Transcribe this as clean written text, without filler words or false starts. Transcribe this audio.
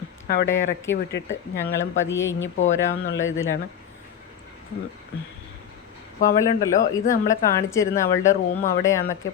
അവിടെ ഇറക്കി വിട്ടിട്ട് ഞങ്ങളും പതിയെ ഇങ്ങി പോരാമെന്നുള്ള ഇതിലാണ്. അപ്പോൾ അവളുണ്ടല്ലോ ഇത് നമ്മളെ കാണിച്ചു തരുന്ന അവളുടെ റൂം അവിടെയാണെന്നൊക്കെ.